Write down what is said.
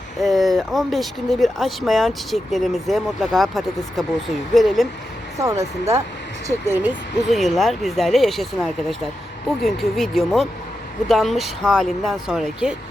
15 günde bir açmayan çiçeklerimize mutlaka patates kabuğu suyu verelim. Sonrasında çiçeklerimiz uzun yıllar bizlerle yaşasın arkadaşlar. Bugünkü videomu budanmış halinden sonraki.